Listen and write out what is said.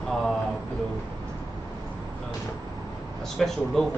You know, a special love.